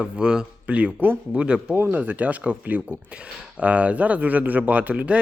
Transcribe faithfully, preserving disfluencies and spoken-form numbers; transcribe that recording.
В плівку, буде повна затяжка в плівку. Е, Зараз вже дуже багато людей.